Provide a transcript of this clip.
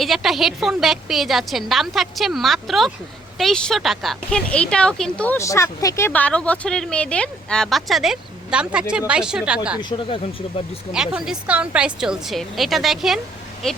এই যে একটা হেডফোন ব্যাগ পেয়ে যাচ্ছেন, দাম থাকছে মাত্র 2300 টাকা। দেখেন এইটাও কিন্তু 7 থেকে 12 বছরের মেয়েদের, বাচ্চাদের, দাম থাকছে 2200 টাকা। 3500 টাকা এখন ছিল, বা ডিসকাউন্ট। এখন ডিসকাউন্ট প্রাইস চলছে। এটা দেখেন।